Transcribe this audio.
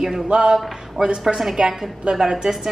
Your new love, or this person again could live at a distance.